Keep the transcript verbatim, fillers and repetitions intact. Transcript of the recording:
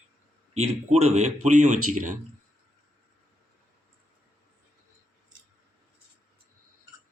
இது கூடவே புளியும் வச்சுக்கிறேன்.